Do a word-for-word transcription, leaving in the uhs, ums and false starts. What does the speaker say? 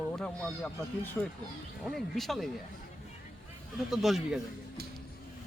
ওটা মাঝে আপনার তিনশো একর, অনেক বিশাল এরিয়া। এটা তো দশ বিঘা জায়গা।